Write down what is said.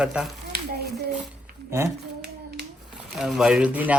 കേട്ടാ. വഴുതിന.